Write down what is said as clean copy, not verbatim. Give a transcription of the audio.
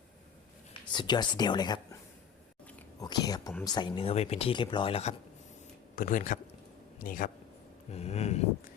สุดยอดสเดียวเลยครับ โอเคครับผมใส่เนื้อไปเป็นที่เรียบร้อยแล้วครับ เพื่อนๆครับ นี่ครับ